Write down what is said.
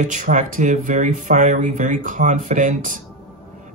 Attractive, very fiery, very confident.